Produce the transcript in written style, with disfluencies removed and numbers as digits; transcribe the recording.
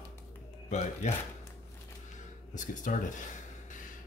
But yeah, let's get started.